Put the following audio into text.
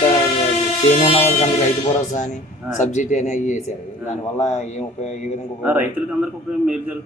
చేను ఉన్న వాళ్ళకి అందరూ రైతు భరోసా అని సబ్సిడీ అని అవి చేశారు. దానివల్ల ఏం ఉపయోగం, ఏ విధంగా ఉపయోగం? రైతులకు అందరికీ ఉపయోగం మేలు జరుగుతుంది.